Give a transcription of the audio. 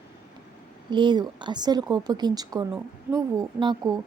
లేదు, అస్సలు కోపగించుకోను. నువ్వు నాకు.